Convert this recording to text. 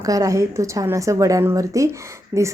आकार आहे तो छान असं वड्यांवरती दिसत.